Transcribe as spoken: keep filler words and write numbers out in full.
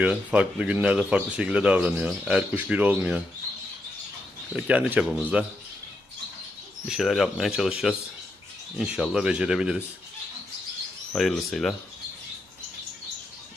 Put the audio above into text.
Farklı günlerde farklı şekilde davranıyor. Her kuş bir olmuyor. Ve kendi çapımızda bir şeyler yapmaya çalışacağız. İnşallah becerebiliriz. Hayırlısıyla.